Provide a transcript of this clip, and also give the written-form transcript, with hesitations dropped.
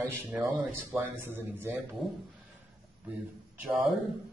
Now I'm going to explain this as an example with Joe.